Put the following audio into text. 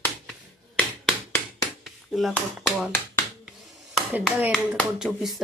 ఇలా కొట్టుకోవాలి. పెద్దగా అయినాక కొట్టి చూపిస్తాను.